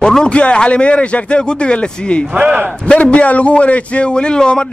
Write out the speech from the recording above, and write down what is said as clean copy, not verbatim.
War dhulkii ay Xalimayaray sheegtay guddiga la siiyey derbiyaa lagu wareejiyey, weli looma.